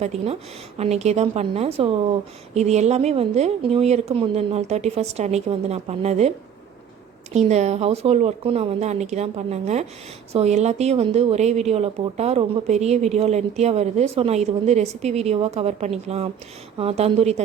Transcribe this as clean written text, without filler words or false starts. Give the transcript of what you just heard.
பார்த்திங்கன்னா அன்றைக்கே தான் பண்ணேன். ஸோ இது எல்லாமே வந்து நியூ இயருக்கு முந்தின நாள் 31 அன்றைக்கி வந்து நான் பண்ணது. இந்த ஹவுஸ் ஹோல்ட் ஒர்க்கும் நான் வந்து அன்றைக்கி தான் பண்ணேங்க. ஸோ எல்லாத்தையும் வந்து ஒரே வீடியோவில் போட்டால் ரொம்ப பெரிய வீடியோ லென்த்தியாக வருது. ஸோ நான் இது வந்து ரெசிபி வீடியோவாக கவர் பண்ணிக்கலாம். தந்தூரி.